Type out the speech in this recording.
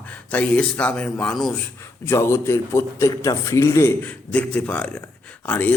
তাই এস নামের মানুষ জগতের প্রত্যেকটা ফিল্ডে দেখতে পাওয়া যায়। আর।